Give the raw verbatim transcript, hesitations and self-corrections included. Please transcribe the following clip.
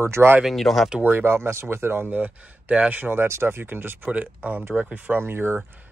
Driving, you don't have to worry about messing with it on the dash and all that stuff. You can just put it um, directly from your